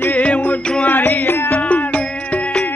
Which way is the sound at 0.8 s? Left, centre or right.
Left.